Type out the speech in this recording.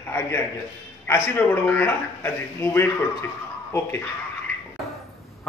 ଆଜ୍ଞା ଆଜ୍ଞା, ଆସିବେ ବଡ଼ ବାବୁ। ଆଜି ମୁଁ ୱେଟ୍ କରୁଛି। ଓକେ।